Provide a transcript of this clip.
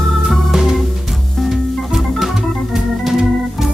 (no speech)